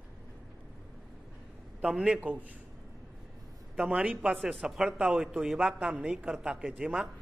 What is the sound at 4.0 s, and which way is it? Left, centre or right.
A man's voice, centre.